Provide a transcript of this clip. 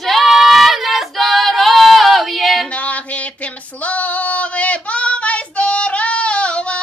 На здоров'я. На гэтым слове бувай здорова.